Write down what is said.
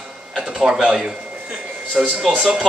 at the par value. So this is called Subpar.